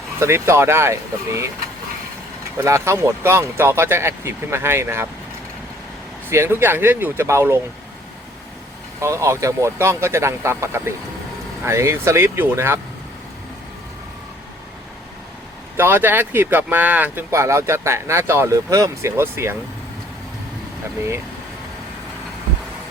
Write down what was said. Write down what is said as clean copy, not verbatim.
Sleep จอได้แบบนี้ เวลาเข้าโหมดกล้องจอก็จะ active ขึ้นมาให้นะครับ เสียงทุกอย่างที่เล่นอยู่จะเบาลง พอออกจากโหมดกล้องก็จะดังตามปกติอย่างนี้ sleep อยู่นะครับ จอจะ active กลับมาจนกว่าเราจะแตะหน้าจอหรือเพิ่มเสียงลดเสียง แบบนี้